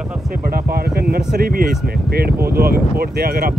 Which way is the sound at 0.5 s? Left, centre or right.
Right.